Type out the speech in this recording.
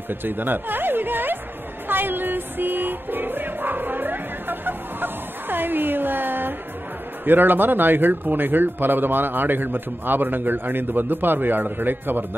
செய்தனர். Hi, you guys. Hi, Lucy. Hi, Mila. ஏராளமான நாய்கள், பூனைகள் பலவிதமான ஆடைகள் மற்றும் ஆபரணங்கள் அணிந்து வந்து பார்வையாளர்களை கவர்ந்தனர்.